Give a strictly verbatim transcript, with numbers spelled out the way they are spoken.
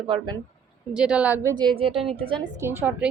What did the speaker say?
পারবেন। যেটা লাগবে, যে যেটা নিতে চান স্ক্রিনশট।